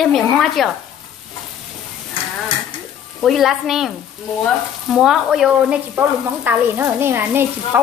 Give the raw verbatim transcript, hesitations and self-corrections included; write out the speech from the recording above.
Miệng hoa chưa? What your last name? Múa. Múa, ôi yo, nè chỉ bao lùm móng ta liền nữa, nè mà nè chỉ bao.